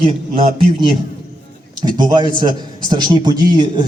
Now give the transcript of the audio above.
На півдні відбуваються страшні події.